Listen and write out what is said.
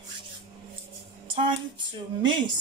Time to mix.